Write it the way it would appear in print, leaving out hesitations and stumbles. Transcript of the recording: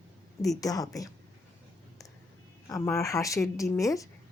দিতে হবে। আমার হাঁসের ডিমের।